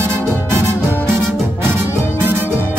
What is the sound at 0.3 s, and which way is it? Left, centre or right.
Music, right.